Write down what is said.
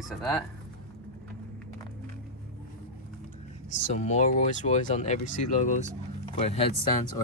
So that. Some more Rolls Royce on every seat logos for headstands or